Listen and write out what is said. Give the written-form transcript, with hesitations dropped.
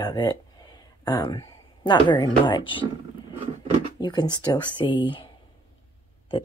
Of it. Not very much. You can still see that.